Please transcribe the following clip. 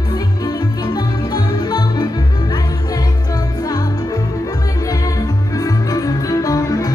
Singilingi bom bom bom, najde.